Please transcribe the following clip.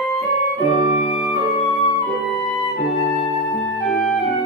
(no speech)